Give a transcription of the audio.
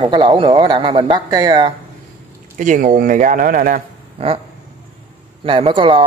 Một cái lỗ nữa đặng mà mình bắt cái dây nguồn này ra nữa nè anh em. Đó. Cái này mới có lo.